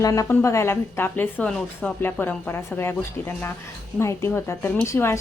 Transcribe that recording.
मुलांना पण बघायला भेटतं आपले सण उत्सव, आपल्या परंपरा, सगळ्या गोष्टी त्यांना माहिती होतात. तर मी शिवांश.